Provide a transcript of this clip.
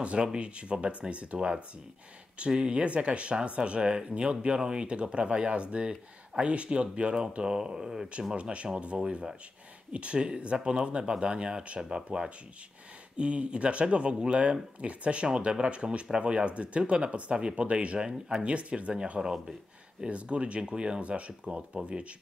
Zrobić w obecnej sytuacji? Czy jest jakaś szansa, że nie odbiorą jej tego prawa jazdy, a jeśli odbiorą, to czy można się odwoływać? I czy za ponowne badania trzeba płacić? I dlaczego w ogóle chce się odebrać komuś prawo jazdy tylko na podstawie podejrzeń, a nie stwierdzenia choroby? Z góry dziękuję za szybką odpowiedź.